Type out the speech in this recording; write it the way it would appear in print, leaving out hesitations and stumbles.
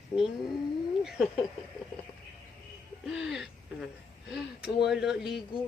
Wala ligo.